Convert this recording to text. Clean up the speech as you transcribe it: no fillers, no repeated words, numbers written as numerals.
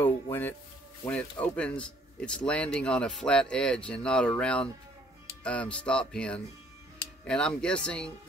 When it opens, it's landing on a flat edge and not a round stop pin. And I'm guessing